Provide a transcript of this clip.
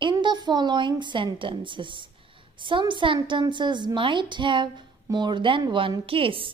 In the following sentences. Some sentences might have more than one case.